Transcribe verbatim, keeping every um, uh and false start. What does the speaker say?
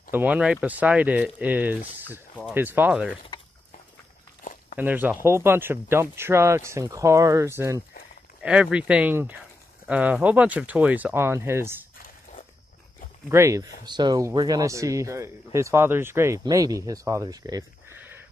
The one right beside it is his father. His father. And there's a whole bunch of dump trucks and cars and everything, a whole bunch of toys on his grave. So we're gonna see grave. His father's grave, maybe his father's grave.